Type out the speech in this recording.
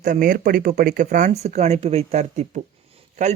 மேற்படிப்பு படிக்க பிரான்சுக்கு அனுப்பி வைத்தார் திப்பு.